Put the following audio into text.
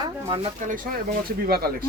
মান্নাত collection এবং হচ্ছে বিবাহ কালেকশন।